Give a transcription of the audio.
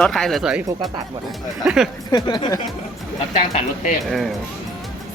รถใครสวยๆพี่ฟุกก็ตัดหมดนะ รับจ้างตัดรถเทพ เออ